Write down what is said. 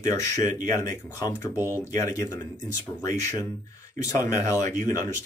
Their shit. You got to make them comfortable. You got to give them an inspiration. He was talking about how like you can understand.